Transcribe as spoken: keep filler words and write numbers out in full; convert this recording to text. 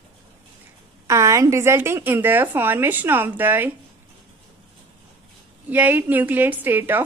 and resulting in the formation of the eight nucleate state of.